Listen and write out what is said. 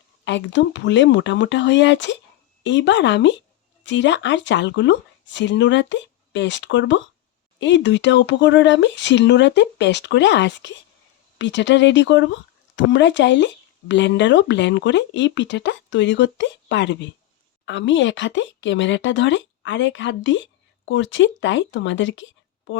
একদম ফুলে মোটা মোটা হয়ে আছে। এইবার আমি চিরা আর চালগুলো শিলনোড়াতে পেস্ট করব। এই দুইটা উপকরণ আমি শিলনোড়াতে পেস্ট করে আজকে পিঠাটা রেডি করব। তোমরা চাইলে ব্লেন্ডারও ব্লেন্ড করে এই পিঠাটা তৈরি করতে পারবে। আমি এক হাতে ক্যামেরাটা ধরে আর এক হাত দিয়ে করছি, তাই তোমাদেরকে।